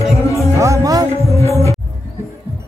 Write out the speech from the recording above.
हा मग.